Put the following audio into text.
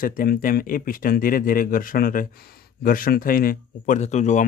તેમ તેમ એ પિસ્ટન ધીરે ધીરે ઘર્ષણ થઈને ઉપર થતું જોવા.